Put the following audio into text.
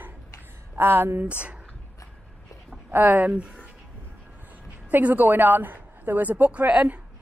and things were going on. There was a book written.